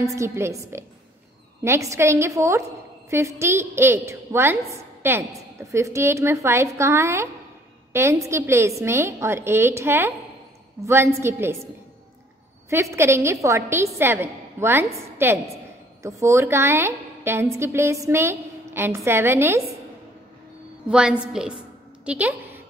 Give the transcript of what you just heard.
की प्लेस पे। नेक्स्ट करेंगे fourth, 58 ones tens, तो 58 में 5 कहाँ है? टेंस की प्लेस में, और 8 है वंस की प्लेस में। फिफ्थ करेंगे 47 वंस टेंस, तो 4 कहाँ है? टेंस की प्लेस में and 7 is ones place, ठीक है।